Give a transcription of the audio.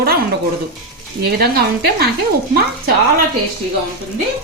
కూడా ఉండకూడదు. ఈ విధంగా ఉంటే మనకి ఉప్మా చాలా టేస్టీగా ఉంటుంది.